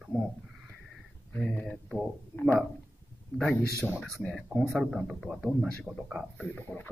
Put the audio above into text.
ども、第1章のですね、コンサルタントとはどんな仕事かというところ。